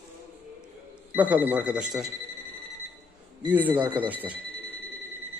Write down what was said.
Bakalım arkadaşlar. Yüzlük arkadaşlar.